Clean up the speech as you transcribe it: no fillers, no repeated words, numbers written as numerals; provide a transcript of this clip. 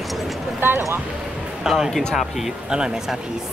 ได้เหรอวะ ลองกินชาพีช อร่อยไหมชาพีช?